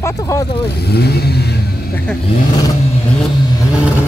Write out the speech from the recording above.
Sapato rosa hoje.